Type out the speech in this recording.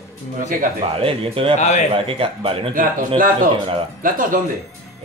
Bueno, ¿qué hay que hacer? Vale, el viento me A ver. Vale, vale, no entiendo, Platos, platos. No entiendo nada. ¿Platos dónde?